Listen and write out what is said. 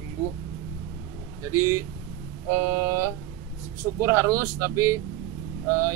Sembuh. Jadi syukur harus, tapi.